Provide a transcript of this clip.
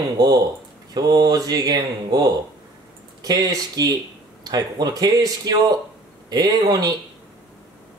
語、表示言語、形式。はい、ここの形式を英語に。